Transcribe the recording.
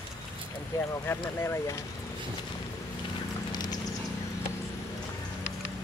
Em kia mà phép anai lah yơh.